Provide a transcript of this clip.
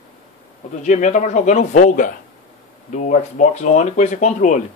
Outro dia mesmo eu tava jogando Volgarr do Xbox One com esse controle.